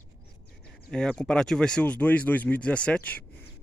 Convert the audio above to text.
A comparativa vai ser os dois 2017.